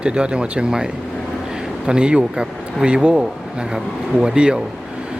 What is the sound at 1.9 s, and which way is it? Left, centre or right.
A man's voice, centre.